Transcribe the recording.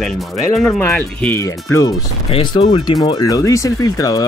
El modelo normal y el Plus. Esto último lo dice el filtrador.